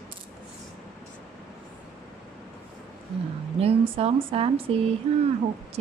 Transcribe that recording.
1 2 3 4 5 6